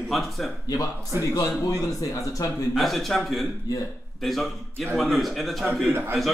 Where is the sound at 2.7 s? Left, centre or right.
Centre.